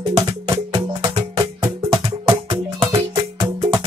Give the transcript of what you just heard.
(no speech)